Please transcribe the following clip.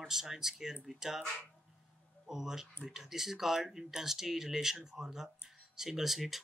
Sine square beta over beta. This is called intensity relation for the single slit.